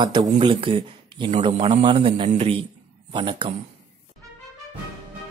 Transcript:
பார்த்த உங்களுக்கு என்னோட மனமார்ந்த நன்றி. வணக்கம்.